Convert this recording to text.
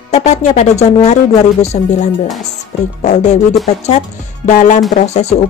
Tepatnya pada Januari 2019, Brigpol Dewi dipecat dalam prosesi.